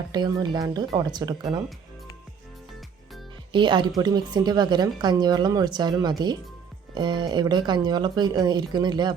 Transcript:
കട്ടയൊന്നും ഇല്ലാണ്ട് ഉടച്ചെടുക്കണം. ഈ അരിപ്പൊടി മിക്സിന്റെ പകരം കഞ്ഞിവെള്ളം ഒഴിച്ചാലും മതി. ഇവിടെ കഞ്ഞിവെള്ളം ഇപ്പോൾ ഇരിക്കുന്നില്ല.